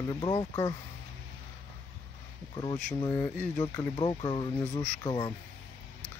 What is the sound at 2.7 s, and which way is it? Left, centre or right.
Speech, centre.